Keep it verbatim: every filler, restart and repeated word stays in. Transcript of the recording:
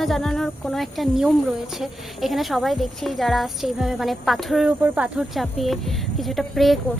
জানানোর কোনো একটা নিয়ম রয়েছে। এখানে সবাই দেখছি যারা আসছে, এইভাবে মানে পাথরের উপর পাথর চাপিয়ে কিছুটা প্রে করছে।